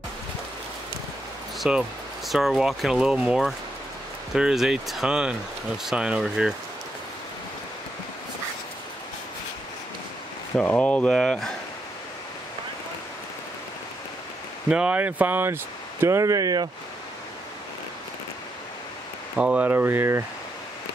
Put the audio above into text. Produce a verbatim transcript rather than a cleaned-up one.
So, started walking a little more. There is a ton of sign over here. Got all that. No, I didn't find one, just doing a video. All that over here.